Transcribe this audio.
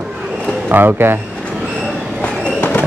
Rồi ok.